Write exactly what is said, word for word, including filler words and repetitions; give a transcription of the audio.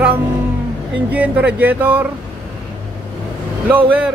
From engine to radiator, lower.